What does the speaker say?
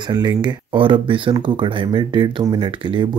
बेसन लेंगे और अब बेसन को कढ़ाई में 1.5-2 मिनट के लिए।